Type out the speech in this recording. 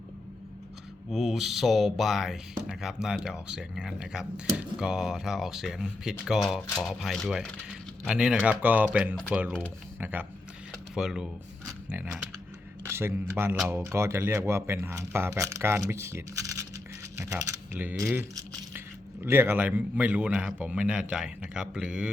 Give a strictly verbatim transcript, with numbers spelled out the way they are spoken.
วูโซบายนะครับ น่าจะออกเสียงงั้นนะครับ ก็ถ้าออกเสียงผิดก็ขออภัยด้วย อันนี้นะครับก็เป็น ferrule นะครับ ferrule เนี่ยนะ ซึ่งบ้านเราก็จะเรียกว่าเป็นหางปลาแบบก้านไม่ขีด นะครับ หรือ เรียกอะไรไม่รู้นะครับ ผมไม่แน่ใจนะครับ หรือ